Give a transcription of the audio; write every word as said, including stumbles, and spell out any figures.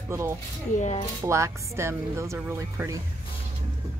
Little Yeah. black stem. Those are really pretty.